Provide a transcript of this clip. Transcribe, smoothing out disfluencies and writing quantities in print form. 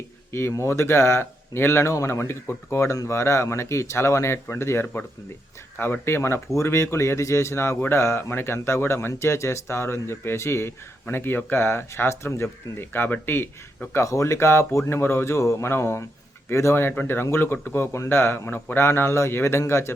ఈ మోదుగ నీళ్లను మన ఒంటికి కొట్టుకోవడం ద్వారా మనకి చలవ అనేటువంటిది ఏర్పడుతుంది. కాబట్టి మన పూర్వీకులు ఏది చేసినా కూడా మనకి అంతా కూడా మంచే చేస్తారు అని చెప్పేసి మనకి యొక్క శాస్త్రం చెబుతుంది. కాబట్టి యొక్క హోళికా పూర్ణిమ రోజు మనం వివిధమైనటువంటి రంగులు కొట్టుకోకుండా మన పురాణాల్లో ఏ విధంగా.